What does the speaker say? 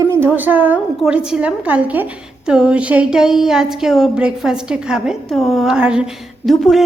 আমি ধোসা করেছিলাম কালকে, তো সেইটাই আজকে ও ব্রেকফাস্টে খাবে। তো আর দুপুরে।